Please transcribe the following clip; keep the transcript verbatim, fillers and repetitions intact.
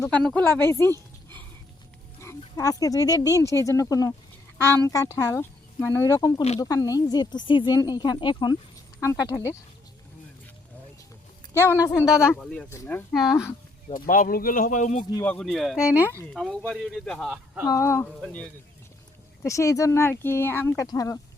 দোকানও খোলা পাইছি। আজকে তো ঈদের দিন, সেই জন্য কোনো আম কাঁঠাল মানে ওই রকম কোনো দোকান নেই, যেহেতু সিজন এখান এখন আম কাঁঠালের। কেমন আছেন দাদা? হ্যাঁ। বাবলু গেলে হবে মুখি বাগুনিয়া। তাই না? আমার বাড়ি নিয়ে দেখা। ও, তো সেই জন্য আর কি আম কাঁঠাল।